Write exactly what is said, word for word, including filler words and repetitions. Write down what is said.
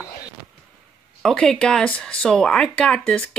Okay, guys, so I got this.